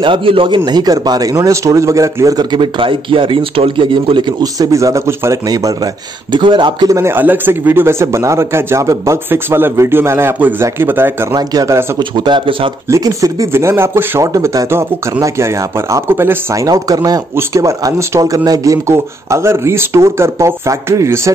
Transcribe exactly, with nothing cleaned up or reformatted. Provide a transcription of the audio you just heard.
अब ये लॉगिन नहीं कर पा रहे। इन्होंने स्टोरेज वगैरह क्लियर करके भी ट्राई किया, री इंस्टॉल किया गेम को, लेकिन उससे भी ज्यादा कुछ फर्क नहीं पड़ रहा है। देखो यार, आपके लिए मैंने अलग से एक वीडियो वैसे बना रखा है जहां पे बग फिक्स वाला वीडियो मैंने आपको एग्जैक्टली बताया करना क्या अगर ऐसा कुछ होता है आपके साथ। लेकिन फिर भी विनय मैं आपको शॉर्ट में बताया तो आपको करना क्या है। यहाँ पर आपको पहले साइन आउट करना है, उसके बाद अनइंस्टॉल करना है गेम को। अगर रीस्टोर कर पाओ, फैक्ट्री रीसेट।